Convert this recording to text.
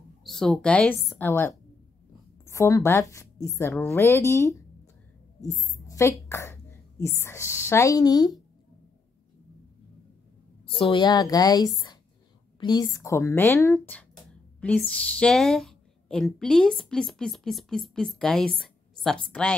So guys, our foam bath is ready. It's thick, it's shiny. So yeah guys, please comment, please share, and please, please, please, please, please, please guys, subscribe.